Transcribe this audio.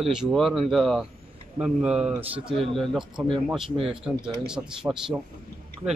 Les joueurs, même c'était leur premier match, mais كانت une satisfaction.